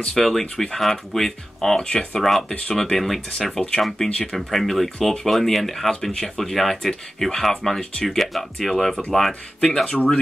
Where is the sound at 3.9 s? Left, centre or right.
Centre.